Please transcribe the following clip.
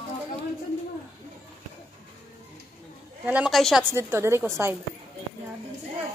Na naman kay shots dito, dili ko side.